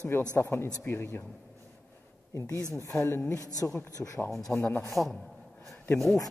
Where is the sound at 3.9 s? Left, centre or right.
Left.